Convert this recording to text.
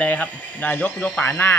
เลยครับยกฝาหน้า